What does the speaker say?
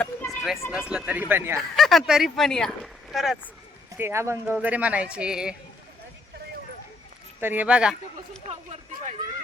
Stress नसला तरी पण या. तरी पण या खरंच. ते अभंग वगैरे म्हणायचे. तर हे बघा.